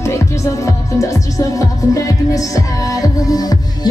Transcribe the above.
Pick yourself up and dust yourself off and back in the saddle.